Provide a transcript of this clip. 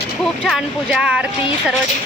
खूप छान पूजा, आरती सर्व.